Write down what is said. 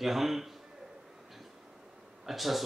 कि हम अच्छा।